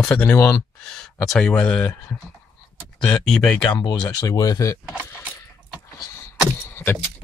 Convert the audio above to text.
I'll fit the new one. I'll tell you whether the eBay gamble is actually worth it. They